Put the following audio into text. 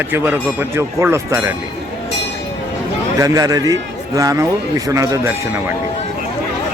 చివరకు ప్రతి ఒక్కళ్ళు వస్తారండి. గంగానది స్నానం, విశ్వనాథ దర్శనం అండి.